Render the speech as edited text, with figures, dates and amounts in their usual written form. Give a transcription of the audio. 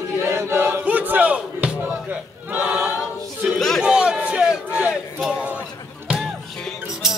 Goed zo! 1, 2, 3, 4.